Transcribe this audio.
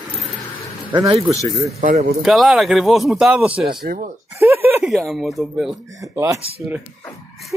Ένα 20 έχεις, πάρε από εδώ. Καλά ρε, ακριβώς μου τα έδωσες. Ακριβώς. Γαμώ τον πέλα. Λάσου ρε.